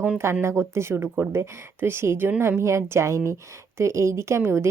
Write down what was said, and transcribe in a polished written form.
তখন কান্না করতে শুরু করবে, তো সেই জন্য আমি আর যাইনি। তো এইদিকে আমি ওদের।